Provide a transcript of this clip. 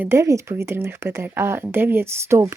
9 повітряних петель, а 9 стовпчиків.